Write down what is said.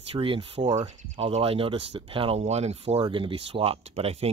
3 and 4, although I noticed that panel 1 and 4 are going to be swapped, but I think